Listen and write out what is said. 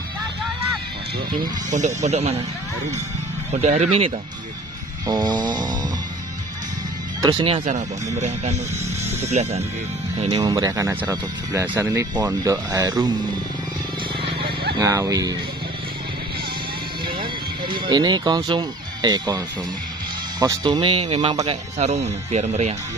Ini pondok mana? Harum. Pondok Harum ini toh? Oh. Terus ini acara apa? Memeriahkan 17-an? Nah, ini memeriahkan acara 17-an ini Pondok Harum Ngawi. Ini kostumnya memang pakai sarung biar meriah.